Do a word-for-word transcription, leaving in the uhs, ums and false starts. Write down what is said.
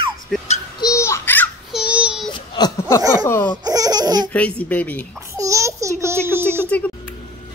Oh, you crazy baby. Tickle, tickle, tickle, tickle.